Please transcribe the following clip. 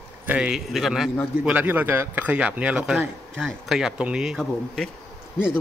ไอ้เดี๋ยวก่อนนะ มีน็อตยึด เวลาที่เราจะขยับเนี่ยเราก็ ใช่ใช่ ขยับตรงนี้ ครับผม เอ๊ะ เนี่ยตรง